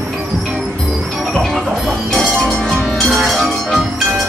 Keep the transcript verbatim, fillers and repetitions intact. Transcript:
Attends, attends, attends.